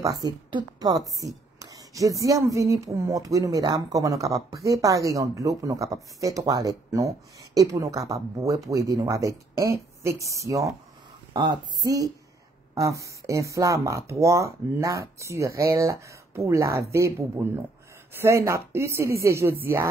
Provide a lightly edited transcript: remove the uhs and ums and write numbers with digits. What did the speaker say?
Pase tout pati. Jodi a m vini pou m montre nou medam kòman nou kapab prepare yon dlo pou nou kapab fè twalèt nou e pou nou kapab bwè pou ede nou avèk enfeksyon anti enflamatwa natirèl pou lave bouboun nou. Fèy n ap itilize jodi a.